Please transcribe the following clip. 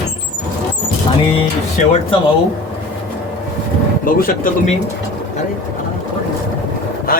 आणि शेवटचा भाऊ बघू शकता तुम्ही. अरे हा कोण आहे? हा.